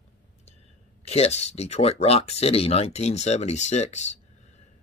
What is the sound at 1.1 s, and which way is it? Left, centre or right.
Speech, left.